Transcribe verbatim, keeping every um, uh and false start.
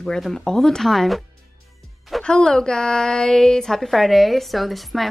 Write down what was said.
Wear them all the time. Hello guys, happy Friday. So this is my